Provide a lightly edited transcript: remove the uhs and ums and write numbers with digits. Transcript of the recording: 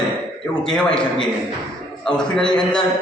એવું કહેવાય શકે. હોસ્પિટલની અંદર.